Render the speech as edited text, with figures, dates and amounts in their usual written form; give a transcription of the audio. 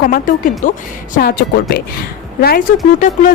কমাতেও কিন্তু সাহায্য করবে। রাইস ও।